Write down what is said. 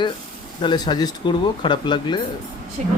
তাহলে সাজেস্ট করব, খারাপ লাগলে। সেগুলো।